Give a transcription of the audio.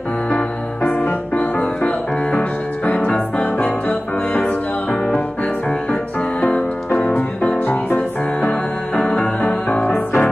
Mother of Missions, grant us the gift of wisdom as we attempt to do what Jesus asked.